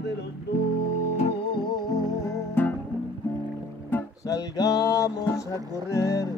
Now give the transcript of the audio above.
De los dos. Salgamos a correr.